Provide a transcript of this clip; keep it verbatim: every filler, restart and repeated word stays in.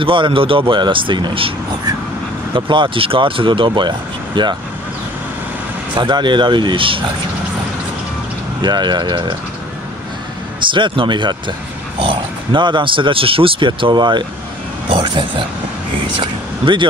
Barem do Doboja da stigneš. Da platiš kartu do Doboja. Ja. Pa dalje da vidiš. Ja, ja, ja, ja. Sretno, Midhate. Nadam se da ćeš uspjet ovaj... Pošto sam iskreno. Vidio.